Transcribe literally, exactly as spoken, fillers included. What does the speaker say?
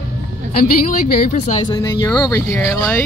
I'm being like very precise, and then you're over here like.